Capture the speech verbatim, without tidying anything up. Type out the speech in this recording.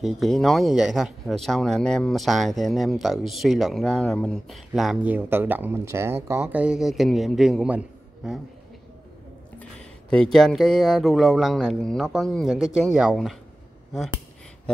Chỉ chỉ nói như vậy thôi, rồi sau này anh em xài thì anh em tự suy luận ra, rồi mình làm nhiều tự động mình sẽ có cái, cái kinh nghiệm riêng của mình. Đó. Thì trên cái rulo lăn này nó có những cái chén dầu nè. Đó.